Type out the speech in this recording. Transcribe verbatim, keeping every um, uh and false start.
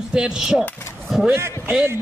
Stand sharp, crisp, and